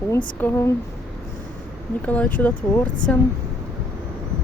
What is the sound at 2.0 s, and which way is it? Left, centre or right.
Speech, centre.